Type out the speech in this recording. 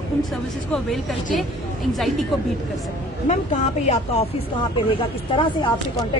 उन सर्विसेज को अवेल करके एंजाइटी को बीट कर सकें। मैम, कहाँ पे ये आपका ऑफिस कहाँ पे रहेगा, किस तरह से आपसे कांटेक्ट?